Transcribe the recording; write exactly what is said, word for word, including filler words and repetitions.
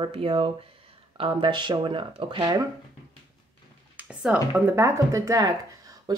Scorpio, um, that's showing up, okay? So on the back of the deck, what